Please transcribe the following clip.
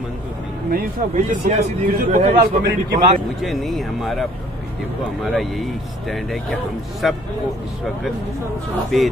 मंजूर नहीं। नहीं साहब, वही सियासी लीडर जो है कम्युनिटी की बात मुझे नहीं, हमारा देखो, हमारा यही स्टैंड है कि हम सबको इस वक्त।